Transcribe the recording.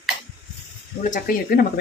இவ்வளோ சக்கை இருக்குது நமக்கு.